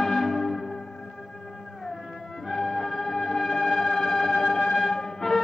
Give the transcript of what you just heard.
(no speech)